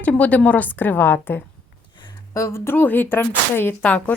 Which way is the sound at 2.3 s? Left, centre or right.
Left.